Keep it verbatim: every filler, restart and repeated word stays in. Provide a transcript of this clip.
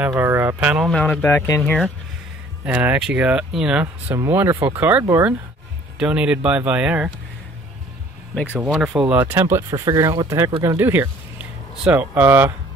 Have our uh, panel mounted back in here, and I actually got, you know, some wonderful cardboard donated by Viair. Makes a wonderful uh, template for figuring out what the heck we're gonna do here. So, uh,